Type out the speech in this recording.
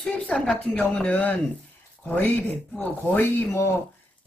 수입산 같은 경우는 거의 100% 거의 뭐.